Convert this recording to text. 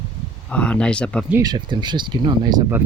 A najzabawniejsze w tym wszystkim, no najzabawniejsze.